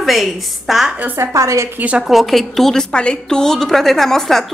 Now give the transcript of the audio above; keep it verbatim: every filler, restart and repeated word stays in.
Vez, tá? Eu separei aqui, já coloquei tudo, espalhei tudo pra tentar mostrar tudo.